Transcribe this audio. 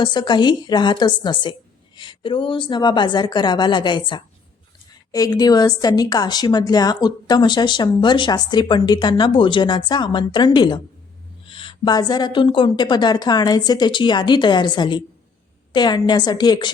असं काही राहतच नसे. रोज नवा बाजार करावा लागायचा. एक दिवस त्यांनी काशीमधल्या उत्तम अशा 100 शास्त्री पंडितांना भोजनाचं आमंत्रण दिलं. बाजारातून कोणते पदार्थ आणायचे त्याची यादी तयार झाली. ते आणण्यासाठी.